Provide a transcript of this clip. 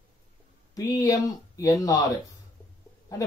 PMNRF అంటే.